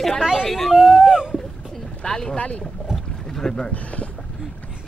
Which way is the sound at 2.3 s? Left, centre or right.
Left.